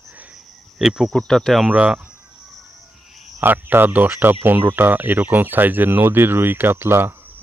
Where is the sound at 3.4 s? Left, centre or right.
Right.